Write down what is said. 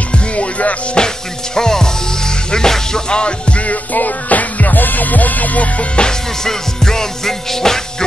Boy, that's smoking time. And that's your idea of junior. All you want for Christmas is guns and triggers.